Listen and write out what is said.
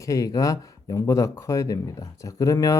K가 0보다 커야 됩니다. 자, 그러면